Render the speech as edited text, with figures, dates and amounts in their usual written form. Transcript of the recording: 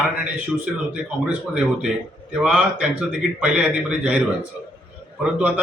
नारायण राणे शिवसेनेत होते, काँग्रेसमध्ये होते, तेव्हा त्यांचं तिकीट पहिल्या यादीमध्ये जाहीर व्हायचं, परंतु आता.